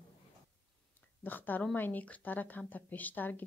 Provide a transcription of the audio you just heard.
Духтаро, ман ини киртара камтар пештар.